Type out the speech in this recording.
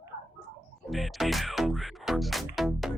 BTL Records.